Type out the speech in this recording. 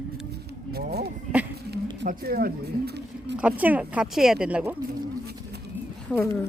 어? 같이 해야지. 같이 해야 된다고? 헐.